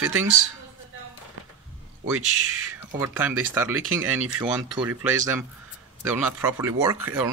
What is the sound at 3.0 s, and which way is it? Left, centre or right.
Speech, centre.